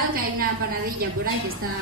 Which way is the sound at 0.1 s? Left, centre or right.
Right.